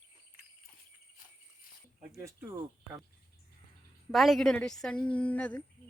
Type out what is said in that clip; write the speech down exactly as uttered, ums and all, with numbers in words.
ಅದಕ್ಕೆ ಎಷ್ಟು? ಬಾಳೆ ಗಿಡ ನೋಡಿ, ಸಣ್ಣದು.